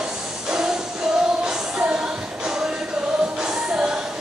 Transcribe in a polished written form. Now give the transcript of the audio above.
웃고 있어, 울고 있어.